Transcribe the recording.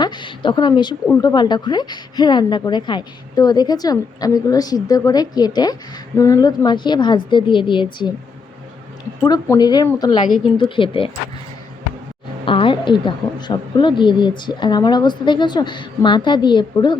তখন আমি এসব উল্টো পাল্টা করে রান্না করে খাই। তো দেখেছো, আমি এগুলো সিদ্ধ করে কেটে নুন হলুদ মাখিয়ে ভাজতে দিয়ে দিয়েছি। পুরো পনিরের মতন লাগে কিন্তু খেতে। আর এই দেখো সবগুলো দিয়ে দিয়েছি। আর আমার অবস্থা দেখেছো, মাথা দিয়ে পুরো।